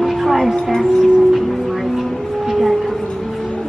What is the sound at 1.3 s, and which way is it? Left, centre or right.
Music, centre.